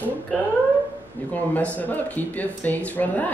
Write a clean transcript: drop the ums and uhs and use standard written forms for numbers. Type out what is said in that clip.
Okay. You're gonna mess it up. Keep your face relaxed.